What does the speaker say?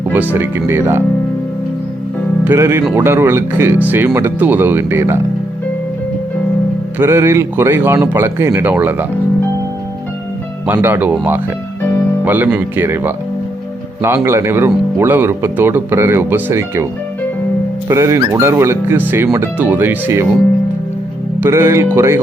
உபசரிக்கின்றேனா? பிறரின் உணர்வுகளுக்கு செவிமடுத்து உதவுகின்றேனா? பிறரில் குறை காணும் பழக்கம் என்னிடம் உள்ளதா? மன்றாடுவோமாக. வல்லமை மிக்க இறைவா, நாங்கள் அனைவரும் உள விருப்பத்தோடு பிறரை உபசரிக்கவும், பிறரின் உணர்வுகளுக்கு செவிமடுத்து உதவி செய்யவும், பிறரில் குறை